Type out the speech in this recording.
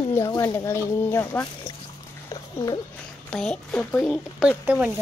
Innova ഉണ്ട്. നിങ്ങൾ Innova ഇപ്പം ഇട്ട വണ്ടി.